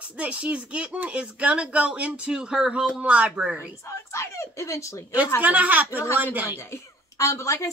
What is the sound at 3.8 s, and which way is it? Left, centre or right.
A woman's voice, left.